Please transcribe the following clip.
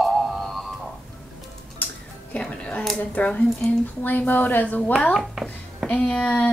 Okay, I'm gonna go ahead and throw him in play mode as well. And